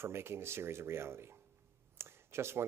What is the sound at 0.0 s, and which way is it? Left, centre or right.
Speech, right.